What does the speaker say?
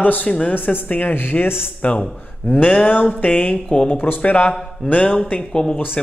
Às finanças tem a gestão. Não tem como prosperar, não tem como você